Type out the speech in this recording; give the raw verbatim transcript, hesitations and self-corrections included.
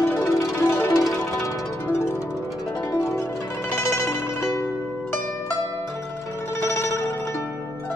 (no speech)